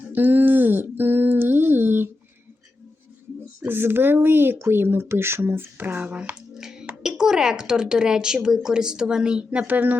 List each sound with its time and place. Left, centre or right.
0.1 s a sound: right
3.7 s speech: right
6.5 s music: centre
7.0 s speech: centre; by 10.0 s right